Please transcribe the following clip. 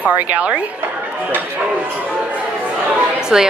Safari Gallery. So they